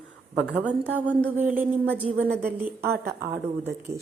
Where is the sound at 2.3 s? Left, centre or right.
Right.